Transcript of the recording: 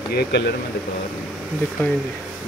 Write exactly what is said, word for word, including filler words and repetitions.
ये कलर में दिखा रहा हूँ। दिखाएं जी।